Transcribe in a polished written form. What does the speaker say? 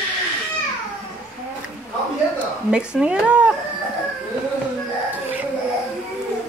Mixing it up.